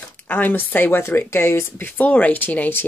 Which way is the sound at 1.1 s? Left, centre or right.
Left.